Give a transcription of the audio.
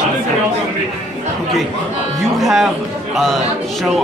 Okay, you have a show.